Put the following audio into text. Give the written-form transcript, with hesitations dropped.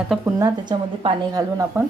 आता पुन्हा त्याच्यामध्ये पाणी घालून आपण.